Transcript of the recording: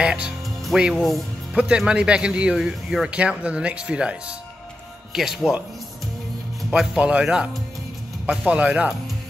We will put that money back into your account within the next few days. Guess what? I followed up. I followed up.